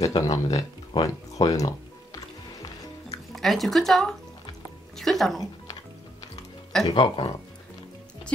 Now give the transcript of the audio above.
ベトナムでこういうの。え、作ったの？違うかな。